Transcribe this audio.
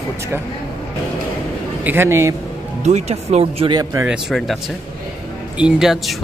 ফুচকা। এখানে দুইটা ফ্লোর জুড়ে আপনার রেস্টুরেন্ট আছে। ইন্ডাজ।